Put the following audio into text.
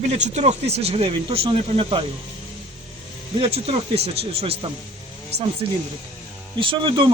Біля 4 тисяч гривень, точно не пам'ятаю. Біля 4 тисяч щось там, сам циліндрик. І що ви думаєте?